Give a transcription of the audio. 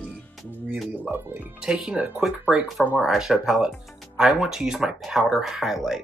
Really lovely. Taking a quick break from our eyeshadow palette, I want to use my powder highlight.